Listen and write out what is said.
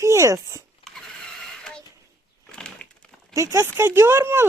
Пес. Ти каскадьор?